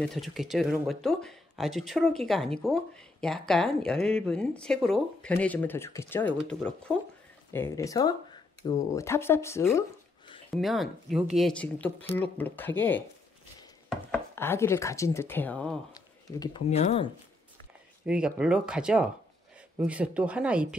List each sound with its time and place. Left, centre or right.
0.0 s speech: centre
10.5 s speech: centre
16.3 s speech: centre
18.0 s speech: centre